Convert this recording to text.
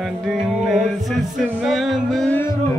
Sesama.